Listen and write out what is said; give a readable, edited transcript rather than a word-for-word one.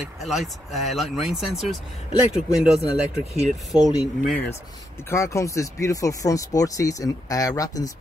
Lights, light and rain sensors, electric windows and electric heated folding mirrors. The car comes with this beautiful front sports seats and wrapped in this